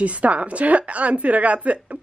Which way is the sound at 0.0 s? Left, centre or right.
Right.